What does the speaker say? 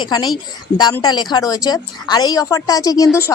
এখানেই দামটা লেখা রয়েছে। আর এই অফারটা আছে কিন্তু।